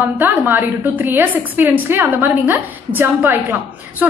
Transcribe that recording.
மந்தா அது மாறிடும். 2-3 இயர்ஸ் எக்ஸ்பீரியன்ஸ்லேயே அந்த மாதிரி நீங்க ஜம்ப் ஆயிக்கலாம். ஸோ.